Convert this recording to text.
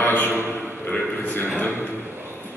Reprezentând.